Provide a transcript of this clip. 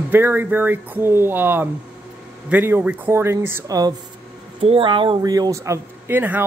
Very, very cool video recordings of 4-hour reels of in-house.